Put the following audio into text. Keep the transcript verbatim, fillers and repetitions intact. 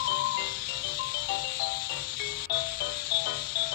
(no speech)